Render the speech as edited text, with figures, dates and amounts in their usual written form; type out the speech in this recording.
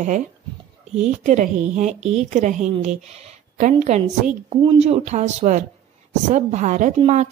है, एक रहे हैं एक रहेंगे, कण कण से गूंज उठा स्वर, सब भारत माँ।